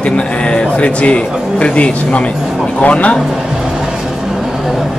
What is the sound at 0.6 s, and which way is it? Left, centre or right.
Speech, left.